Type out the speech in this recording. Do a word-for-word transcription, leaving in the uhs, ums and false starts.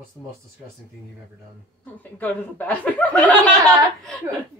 What's the most disgusting thing you've ever done? Go to the bathroom. Yeah.